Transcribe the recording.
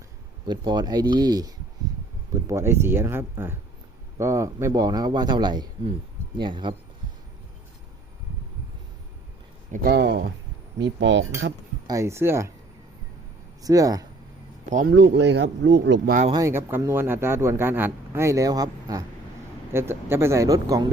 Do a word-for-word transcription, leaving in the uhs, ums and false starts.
เปิดพอร์ต ไอ ดี เปิดพอร์ตไอเสียนะครับ อ่ะ ก็ไม่บอกนะครับว่าเท่าไหร่ อืม เนี่ยครับ แล้วก็มีปอกนะครับ ไอเสื้อ เสื้อ พร้อมลูกเลยครับ ลูกหลบวาล์วให้ครับคำนวณอัตราส่วนการอัดให้แล้วครับ อ่ะ จะจะไปใส่รถกล่อง